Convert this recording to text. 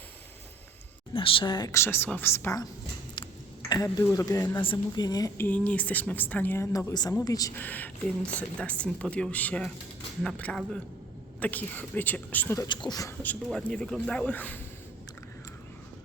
Nasze krzesła w spa były robione na zamówienie i nie jesteśmy w stanie nowych zamówić, więc Dustin podjął się naprawy takich, wiecie, sznureczków, żeby ładnie wyglądały.